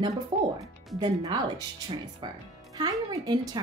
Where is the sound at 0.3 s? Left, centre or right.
Right.